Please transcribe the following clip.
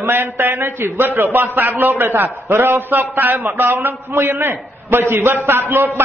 មែនតើជីវិតរបស់សត្វលោកដែលថារកសុខតែម្ដងហ្នឹងគ្មានទេ។ បើជីវិតសត្វលោក។